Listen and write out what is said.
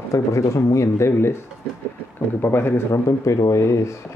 Estas, por cierto, son muy endebles, aunque pueda parecer que se rompen, pero es